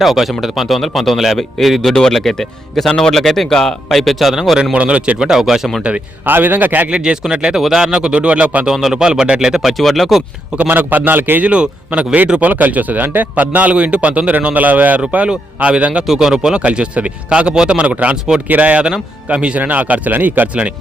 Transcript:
అవకాశం ఉంటుంది. 1900, 1950 ఇది దొడ్డు వడ్లకైతే. ఇంకా సన్న వడ్లకైతే ఇంకా పై పెచ్చు అదనంగా 200-300 వచ్చేటువంటి అవకాశం ఉంటుంది. ఆ విధంగా క్యాలిక్యులేట్ చేసుకున్నట్లయితే ఉదాహరణకు దొడ్డు వడ్లకు 1900 రూపాయలు పడ్డట్లయితే పచ్చి వడ్లకు ఒక మనకు 14 కేజీలు మనకు వెయిట్ రూపంలో కలిసి వస్తుంది. అంటే 14 × 19 266 రూపాయలు ఆ విధంగా తూకం రూపంలో కలిసి వస్తుంది. కాకపోతే మనకు ట్రాన్స్పోర్ట్ కిరాయి అదనం, కమిషన్ అని ఆ ఖర్చులని ఈ ఖర్చులని.